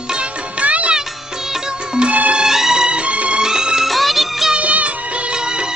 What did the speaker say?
അലഞ്ഞിടും. ഒരിക്കലെങ്കിലും.